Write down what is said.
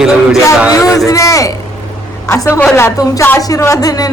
तुमच्या व्ह्यूजने असं बोला, तुमच्या आशीर्वादाने.